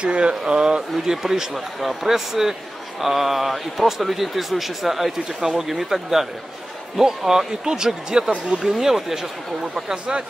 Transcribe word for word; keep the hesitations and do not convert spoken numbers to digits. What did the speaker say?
Людей пришлых, прессы и просто людей, интересующихся ай ти-технологиями и так далее. Ну, и тут же где-то в глубине, вот я сейчас попробую показать.